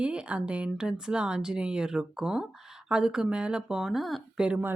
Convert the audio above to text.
அந்த என்ட்ரன்ஸில் ஆஞ்சநேயர் இருக்கும். அதுக்கு மேலே போனால் பெருமாள்.